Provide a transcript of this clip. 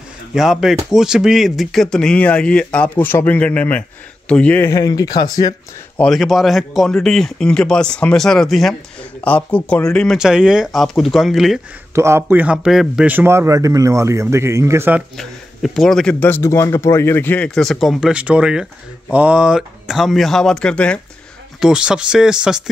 यहाँ पे कुछ भी दिक्कत नहीं आएगी आपको शॉपिंग करने में। तो ये है इनकी खासियत। और देखिए पा रहे हैं क्वांटिटी इनके पास हमेशा रहती है। आपको क्वांटिटी में चाहिए आपको दुकान के लिए तो आपको यहाँ पे बेशुमार वैरायटी मिलने वाली है। देखिए इनके साथ ये पूरा देखिए 10 दुकान का पूरा ये देखिए एक तरह से कॉम्प्लेक्स स्टोर है ये। और हम यहाँ बात करते हैं तो सबसे सस्ती।